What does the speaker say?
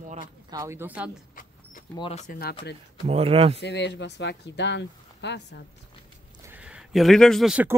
Mora, kao i do sad. Mora se napred. Mora. Se vežba svaki dan, pa sad. Jel ideš da se